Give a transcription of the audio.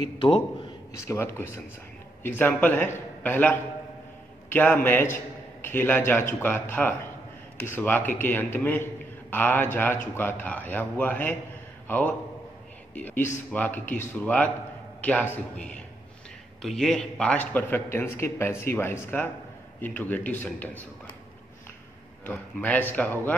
तो इसके बाद question sign. Example है पहला, क्या मैच खेला जा चुका था? इस वाक्य के अंत में आ जा चुका था आया हुआ है और इस वाक्य की शुरुआत क्या से हुई है, तो ये past perfect tense के पैसिव वॉइस का इंट्रोगेटिव सेंटेंस होगा। तो मैच का होगा।